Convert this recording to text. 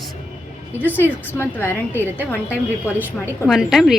ಇದು 6 month warranty ಇರುತ್ತೆ. One time repolish ಮಾಡಿ. One time.